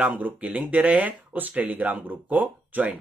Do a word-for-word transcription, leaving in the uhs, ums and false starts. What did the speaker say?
Group की link दे रहे हैं, उस टेलीग्राम ग्रुप को ज्वाइन।